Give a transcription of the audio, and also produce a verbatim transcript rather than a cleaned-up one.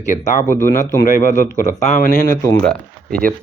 তাবুদুনা তোমরা ইবাদত করো, তা মানে এখানে তোমরা, এই যে।